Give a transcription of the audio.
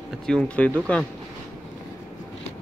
Atjungt laiduką.